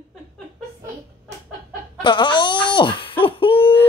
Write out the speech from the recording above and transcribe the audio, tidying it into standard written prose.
See? Oh!